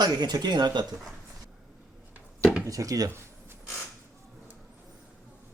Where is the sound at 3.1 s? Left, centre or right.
Right.